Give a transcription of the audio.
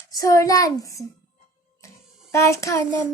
Söyler misin? Belki annem.